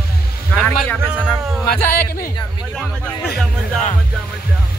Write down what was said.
ᱡᱚᱦᱟᱨ ᱜᱮ ᱟᱯᱮ ᱥᱟᱱᱟᱢ ᱠᱚ᱾ मजा आया कि नहीं? मजा, मजा, मजा, मजा, मजा।